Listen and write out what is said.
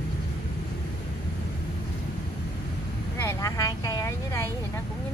Cái này là hai cây ở dưới đây thì nó cũng dính.